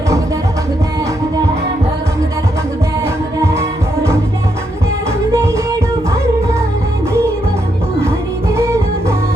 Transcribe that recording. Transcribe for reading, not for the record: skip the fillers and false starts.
ఏడు వర్ణాల నీ వలపు హరివిల్లురా.